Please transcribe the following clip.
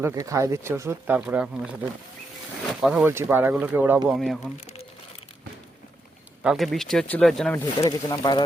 খাইয়ে দিচ্ছি ওষুধ, তারপরে আপনাদের সাথে কথা বলছি। পায়রাগুলোকে ওড়াবো আমি এখন। কালকে বৃষ্টি হচ্ছিলো, এর জন্য আমি ঢেকে রেখেছিলাম পায়রা।